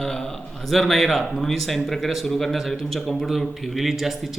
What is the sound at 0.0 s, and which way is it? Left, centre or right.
A man's voice, centre.